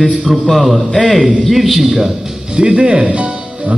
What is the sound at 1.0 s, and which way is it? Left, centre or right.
Speech, centre.